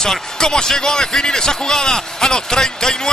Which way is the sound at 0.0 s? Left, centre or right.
Left.